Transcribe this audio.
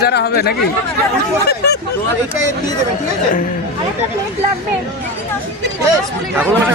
যারা হবে নাকি? ঠাকুরমশাই।